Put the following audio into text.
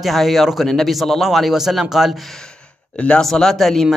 هي ركن. النبي صلى الله عليه وسلم قال: لا صلاة لمن.